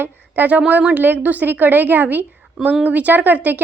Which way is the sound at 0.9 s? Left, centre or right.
Right.